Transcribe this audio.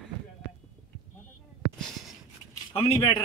हम नहीं बैठ।